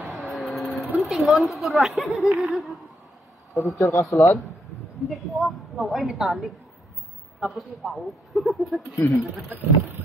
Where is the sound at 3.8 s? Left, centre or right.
Left.